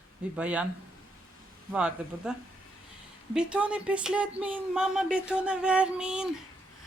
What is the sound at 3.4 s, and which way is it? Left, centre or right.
Speech, centre.